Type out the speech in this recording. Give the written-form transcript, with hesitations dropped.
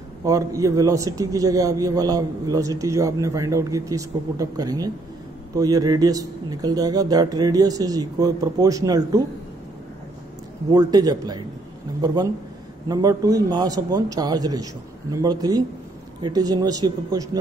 और ये वेलोसिटी की जगह आप ये वाला वेलोसिटी जो आपने फाइंड आउट की थी इसको पुटअप करेंगे तो ये रेडियस निकल जाएगा। That radius is equal proportional to voltage applied, number one. Number two is mass upon charge ratio. Number three, it is inversely proportional.